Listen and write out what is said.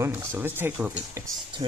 So let's take a look at external.